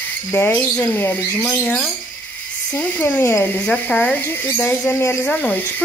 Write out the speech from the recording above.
10 ml de manhã, 5 ml à tarde e 10 ml à noite.